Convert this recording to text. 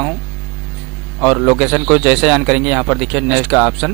हूँ और लोकेशन को जैसे ऑन करेंगे यहाँ पर देखिए नेक्स्ट का ऑप्शन।